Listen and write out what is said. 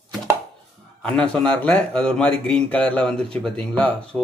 அண்ணன் சொன்னார்ல, அது ஒரு மாதிரி க்ரீன் கலரில் வந்துருச்சு பார்த்தீங்களா? ஸோ